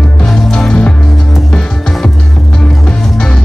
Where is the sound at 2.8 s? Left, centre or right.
Centre.